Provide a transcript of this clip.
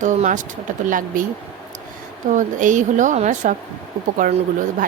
তো মাস্ট, ওটা তো লাগবেই। তো এই হলো আমার সব উপকরণগুলো।